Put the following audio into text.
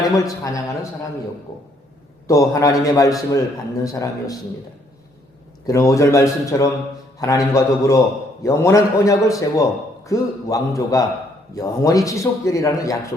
하나님을 찬양하는 사람이었고 또 하나님의 말씀을 받는 사람이었습니다. 그런 5절 말씀처럼 하나님과 더불어 영원한 언약을 세워 그 왕조가 영원히 지속되리라는 약속.